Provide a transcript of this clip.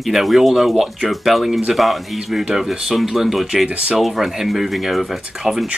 You know, we all know what Jobe Bellingham's about and he's moved over to Sunderland, or Jay Dasilva and him moving over to Coventry.